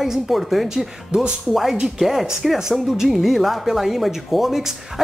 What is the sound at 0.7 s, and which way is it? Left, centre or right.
Speech, centre.